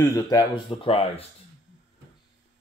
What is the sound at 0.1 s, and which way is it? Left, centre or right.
Speech, centre.